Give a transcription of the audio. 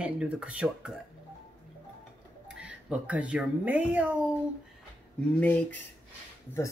And do the shortcut because your mayo makes the